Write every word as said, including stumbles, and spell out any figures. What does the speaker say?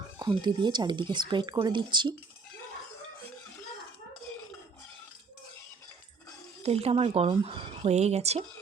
খুন্তি দিয়ে চারিদিকে স্প্রেড করে দিচ্ছি। তেলটা আমার গরম হয়ে গেছে।